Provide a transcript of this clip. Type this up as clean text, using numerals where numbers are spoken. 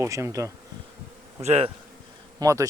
Общем-то, вже маточка.